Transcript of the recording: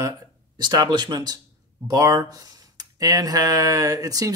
establishment bar, and it seems